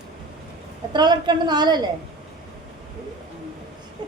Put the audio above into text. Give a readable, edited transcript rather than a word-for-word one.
എത്ര ആളെടുക്കണ്ട്? നാലല്ലേ?